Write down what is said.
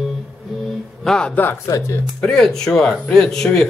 А, да, кстати. Привет, чувак, привет, чувиха.